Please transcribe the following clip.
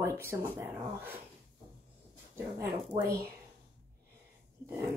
Wipe some of that off. Throw that away. Then